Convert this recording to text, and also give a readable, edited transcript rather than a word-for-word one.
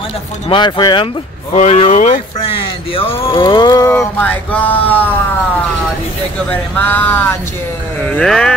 My friend, for you. My friend. Oh my God. Thank you very much. Yeah.